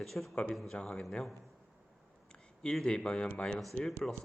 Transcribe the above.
최소값이 등장하겠네요. 1 대입하면 마이너스 1 플러스.